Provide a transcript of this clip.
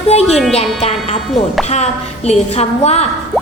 เพื่อยืนยันการอัปโหลดภาพ หรือคำว่า